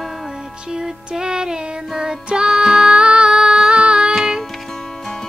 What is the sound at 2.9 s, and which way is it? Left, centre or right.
Female singing, right.